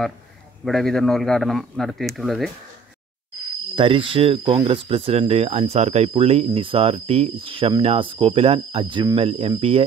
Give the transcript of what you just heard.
ഇവിടെ വിതരണോദ്ഘാടനം നടത്തിയിട്ടുള്ളത്. Tharish Congress president Ansar Kaippully, Nisar T, Shamnas Koppilan, Ajmal MPA.